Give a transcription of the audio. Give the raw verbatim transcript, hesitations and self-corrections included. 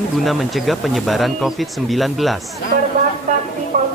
Guna mencegah penyebaran COVID sembilan belas.